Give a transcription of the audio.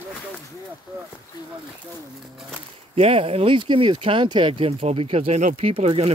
Look over Jeff up and see what he's showing anyway. Yeah, at least give me his contact info because I know people are going to